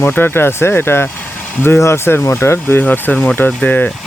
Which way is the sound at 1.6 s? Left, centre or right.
Left.